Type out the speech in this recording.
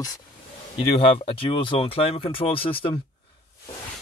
You do have a dual zone climate control system.